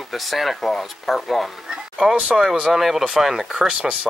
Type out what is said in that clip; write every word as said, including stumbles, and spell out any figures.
The Santa Claus, Part one. Also, I was unable to find the Christmas